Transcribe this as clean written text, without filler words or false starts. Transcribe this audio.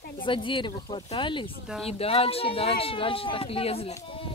За дерево хватались и дальше, дальше, дальше так лезли.